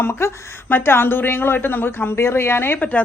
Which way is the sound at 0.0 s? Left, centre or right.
Left.